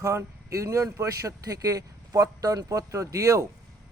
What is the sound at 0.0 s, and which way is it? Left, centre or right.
A man's voice, right.